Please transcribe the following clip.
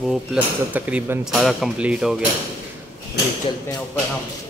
वो प्लस्तर तकरीबन सारा कंप्लीट हो गया। अभी चलते हैं ऊपर हम।